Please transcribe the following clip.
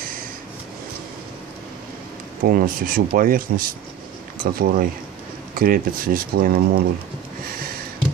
Полностью всю поверхность, которой крепится дисплейный модуль.